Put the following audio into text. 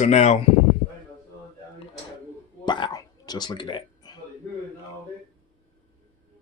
So now, wow, just look at that.